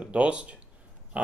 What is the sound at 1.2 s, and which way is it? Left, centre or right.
Dog, right.